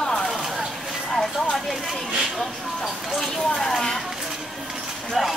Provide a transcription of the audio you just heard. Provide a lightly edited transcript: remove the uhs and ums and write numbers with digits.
哎，中华电信，不意外啊。